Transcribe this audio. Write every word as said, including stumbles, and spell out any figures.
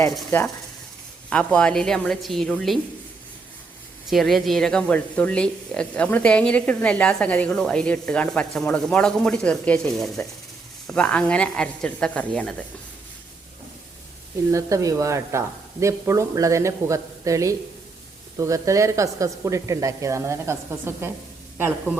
അരക്കുക. ആ പാലിൽ നമ്മൾ ചീരുള്ളി, ചെറിയ ജീരകം, വെളുത്തുള്ളി, നമ്മൾ തേങ്ങയിലേക്ക് ഇടുന്ന എല്ലാ സംഗതികളും അതിൽ ഇട്ടുകാണ്ട് പച്ചമുളക്, മുളകും പൊടി ചേർക്കുകയേ ചെയ്യരുത്. അപ്പോൾ അങ്ങനെ അരച്ചെടുത്ത കറിയാണിത്. ഇന്നത്തെ വിഭവം കേട്ടോ. ഇത് എപ്പോഴും ഉള്ളത് തന്നെ കുകത്തളി. തുകത്തളി ഒരു കസ്കസ് കൂടി ഇട്ടുണ്ടാക്കിയതാണ്. തന്നെ കസ്കസൊക്കെ ഇളക്കുമ്പോൾ.